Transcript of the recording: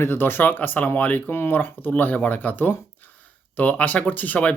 দর্শক, আসসালামু আলাইকুম রহমতুল্লাহ বারাকাতু। তো আশা করছি সবাই।